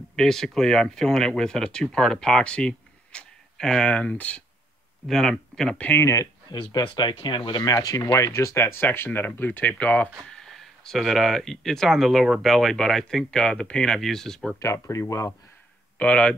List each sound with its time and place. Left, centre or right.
0.1 s speech: centre
5.0 s speech: centre
6.7 s speech: left
8.8 s speech: left
10.3 s speech: centre
14.6 s speech: left
16.0 s speech: centre